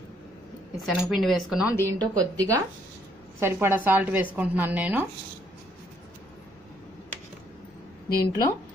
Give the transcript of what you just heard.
శనగపిండి వేసుకున్నాం. దీంట్లో కొద్దిగా సరిపడా సాల్ట్ వేసుకుంటున్నాను నేను. దీంట్లో.